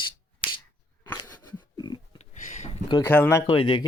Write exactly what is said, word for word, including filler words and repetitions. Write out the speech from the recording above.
কই খেলনা কই দেখি।